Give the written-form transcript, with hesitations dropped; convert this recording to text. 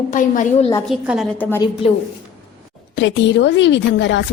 30 మరియు lucky colour అయితే మరి బ్లూ. ప్రతిరోజు ఈ విధంగా రాసి.